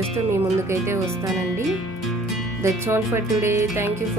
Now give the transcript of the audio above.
మీ ముందుకైతే వస్తానండి. That's all for today. Thank you.